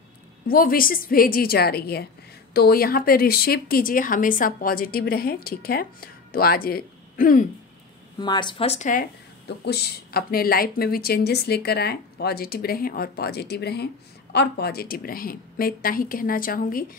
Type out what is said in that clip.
वो विशेष भेजी जा रही है। तो यहाँ पे रिसीव कीजिए, हमेशा पॉजिटिव रहें, ठीक है। तो आज मार्च 1 है, तो कुछ अपने लाइफ में भी चेंजेस लेकर आएँ, पॉजिटिव रहें और पॉजिटिव रहें और पॉजिटिव रहें। मैं इतना ही कहना चाहूँगी।